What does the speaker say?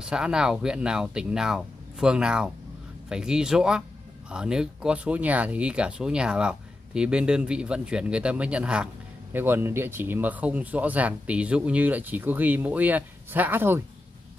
Xã nào, huyện nào, tỉnh nào, phường nào phải ghi rõ. Nếu có số nhà thì ghi cả số nhà vào thì bên đơn vị vận chuyển người ta mới nhận hàng. Thế còn địa chỉ mà không rõ ràng, tỷ dụ như là chỉ có ghi mỗi xã thôi.